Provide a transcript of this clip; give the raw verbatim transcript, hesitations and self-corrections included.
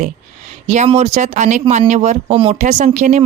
या मोर्चात अनेक मान्यवर व मोठ्या संख्येने.